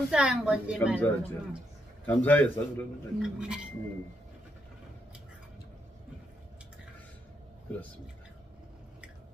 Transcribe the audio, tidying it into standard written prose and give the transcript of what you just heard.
감사한 건지 감사하죠. 감사해서 그러는 거죠. 그렇습니다.